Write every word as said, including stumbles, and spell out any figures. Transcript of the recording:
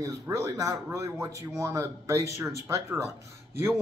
Is really not really what you want to base your inspector on. You